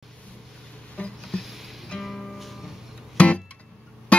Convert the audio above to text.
(no speech)